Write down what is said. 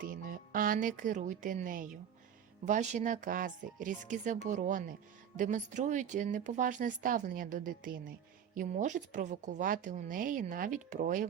Дитиною, а не керуйте нею. Ваші накази, різкі заборони демонструють неповажне ставлення до дитини і можуть спровокувати у неї навіть прояв.